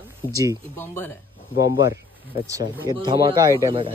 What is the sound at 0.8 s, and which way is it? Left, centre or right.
Speech, centre.